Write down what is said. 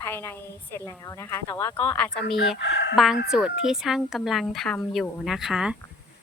ภายในเสร็จแล้วนะคะ แต่ว่าก็อาจจะมีบางจุดที่ช่างกำลังทำอยู่นะคะ